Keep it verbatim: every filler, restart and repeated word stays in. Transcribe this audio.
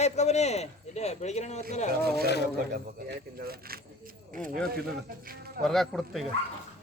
ಹ್ಞೂ, ಏನೋ ತಿನ್ನೋದು ಹೊರ್ಗಾಕ್ಬಿಡುತ್ತೆ ಈಗ.